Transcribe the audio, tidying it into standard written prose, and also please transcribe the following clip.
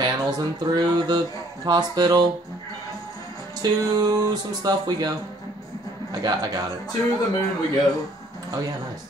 Panels and through the hospital. To some stuff we go. I got it. To the moon we go. Oh yeah, nice.